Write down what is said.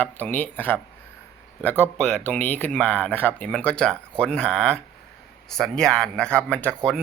ตรงนี้นะครับ แล้วก็เปิดตรงนี้ขึ้นมานะครับนี่มันก็จะค้นหา สัญญาณนะครับ มันจะค้น